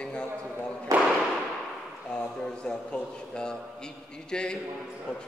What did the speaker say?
Out to volunteer. There's Coach EJ, Coach.